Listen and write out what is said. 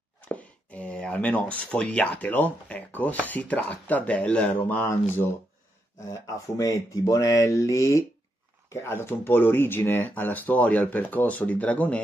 Almeno sfogliatelo, ecco, si tratta del romanzo a fumetti Bonelli, che ha dato un po' l'origine alla storia, al percorso di Dragonero.